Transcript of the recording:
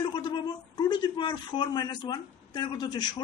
কত পাবো? 2 to the power 4 minus 1, তাহলে কত হচ্ছে?